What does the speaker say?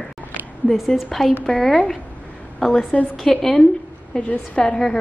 This is Piper, Alyssa's kitten. I just fed her her